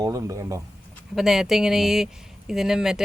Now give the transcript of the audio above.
ഹോളുണ്ട് കണ്ടോ. അപ്പോൾ നേരത്തെ ഇങ്ങനെ ഈ ഇതിന് മറ്റേ.